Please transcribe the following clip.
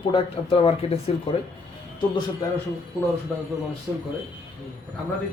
Product আপনারা মার্কেটে sell করে 1400, 1300, 1500 টাকা করে মানুষ সেল করে। বাট আমরা।